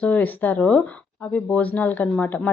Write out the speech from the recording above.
ఇస్తారు. అవి భోజనాలకు అనమాట.